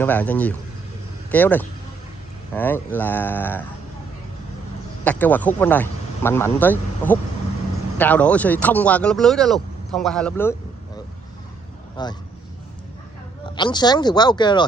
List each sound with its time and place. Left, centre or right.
0.0 s speech: centre
5.0 s speech: centre
12.0 s speech: centre
13.6 s speech: centre